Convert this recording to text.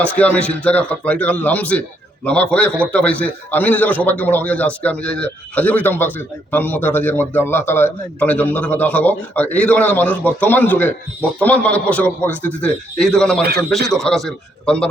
আজকে আমি শিলচরে ফ্লাইটে নামছি, নামার পরে খবরটা পাইছে। আমি নিজেকে সৌভাগ্য মনে করি যে আজকে আমি যে হাজির হইতাম পারছি তার মতো একটা মধ্যে আল্লাহ তাআলা তাহলে জন্নতে দাখল হোক। আর এই ধরনের মানুষ বর্তমান যুগে, বর্তমান ভারতবর্ষের পরিস্থিতিতে এই ধরনের মানুষের বেশি দরকার আছে। তার।